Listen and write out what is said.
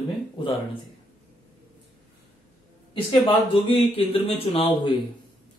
में उदाहरण थे। इसके बाद जो भी केंद्र में चुनाव हुए,